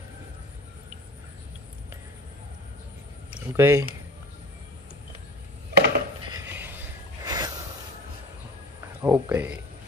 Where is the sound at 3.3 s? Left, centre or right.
Centre.